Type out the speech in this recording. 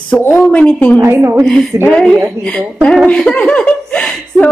So many things. I know he's really a hero. So.